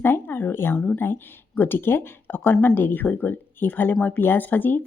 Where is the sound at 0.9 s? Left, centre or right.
Left.